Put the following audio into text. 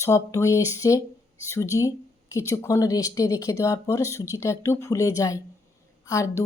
Soft হয়ে এসছে। সুজি কিছুক্ষণ রেস্টে রেখে দেওয়ার পর সুজিটা একটু ফুলে যায়। আর।